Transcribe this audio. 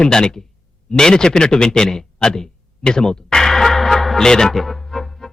దానికి నేను చెప్పినట్టు వింటేనే అది నిజమవుతుంది, లేదంటే.